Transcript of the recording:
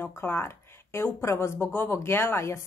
Klar. E, upravo zbog ovog gela ja